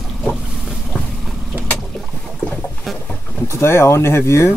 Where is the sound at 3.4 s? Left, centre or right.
Left.